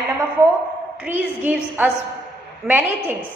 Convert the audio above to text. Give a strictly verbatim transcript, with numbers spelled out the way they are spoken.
Number four, trees gives us many things.